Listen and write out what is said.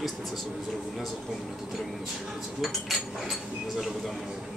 Це все було зроблено незаконно, не дотримано всіх процедур. Ми зараз ведемо.